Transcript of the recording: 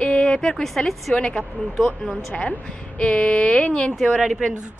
E per questa lezione che appunto non c'è. E niente, ora riprendo tutti.